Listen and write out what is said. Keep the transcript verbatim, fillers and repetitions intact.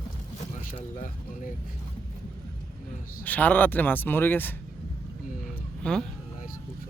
মাশাআল্লাহ, অনেক মাছ। সারা রাত্রে মাছ মরে গেছে। হুম? নাইস, খুব।